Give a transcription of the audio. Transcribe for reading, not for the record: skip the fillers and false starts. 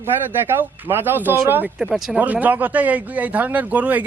ভাইরা দেখাও, মাজাও চওড়া। দর্শক দেখতে পাচ্ছেন গরুর আপনারা। জগতে এই ধরনের গরু।